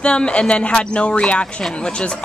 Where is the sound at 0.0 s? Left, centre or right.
Centre.